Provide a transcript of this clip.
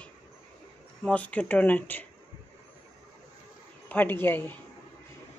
Mosquito net फट गया ये।